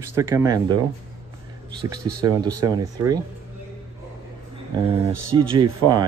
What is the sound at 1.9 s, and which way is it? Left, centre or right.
Speech, right.